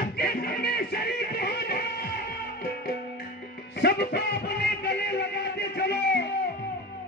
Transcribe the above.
के गम में शरीक हो जाओ, सबको अपने गले लगाते चलो।